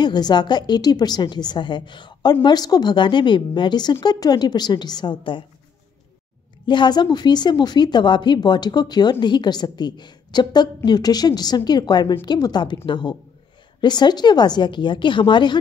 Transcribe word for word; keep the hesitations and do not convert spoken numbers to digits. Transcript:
ग़िज़ा का अस्सी परसेंट हिस्सा है और मर्ज़ को भगाने में मेडिसिन का बीस परसेंट हिस्सा होता है। लिहाजा मुफीद से मुफीद दवा भी बॉडी को क्योर नहीं कर सकती जब तक न्यूट्रिशन जिस्म की रिक्वायरमेंट के मुताबिक ना हो। रिसर्च ने वाज़ेह किया कि हमारे यहाँ।